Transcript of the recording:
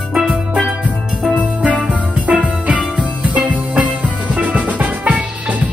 (no speech)